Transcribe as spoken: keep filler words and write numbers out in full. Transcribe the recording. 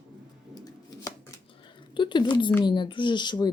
Тут ідуть зміни дуже швидко.